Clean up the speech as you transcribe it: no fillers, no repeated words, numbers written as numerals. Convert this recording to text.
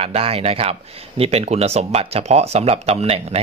ได้นะครับ นี่เป็นคุณสมบัติเฉพาะสำหรับตำแหน่งนะ